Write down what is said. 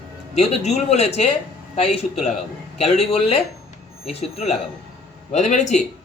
যেহেতু জুল বলেছে তাই এই সূত্র লাগাবো, ক্যালোরি বললে এই সূত্র লাগাবো। বুঝতে পেরেছি?